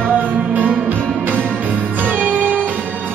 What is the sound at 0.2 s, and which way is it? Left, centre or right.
Music, right.